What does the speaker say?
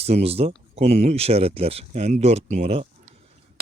Bastığımızda konumunu işaretler. Yani 4 numara.